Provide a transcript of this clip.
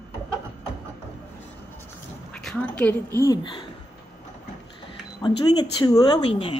I can't get it in. I'm doing it too early now.